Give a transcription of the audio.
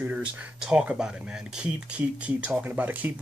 Shooters. Talk about it, man. Keep, keep, keep talking about it. Keep